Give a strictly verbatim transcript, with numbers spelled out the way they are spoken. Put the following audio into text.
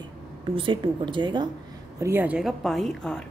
To से to cut जाएगा और ये आ जाएगा पाई आर।